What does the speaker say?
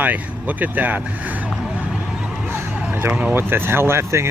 Look at that. I don't know what the hell that thing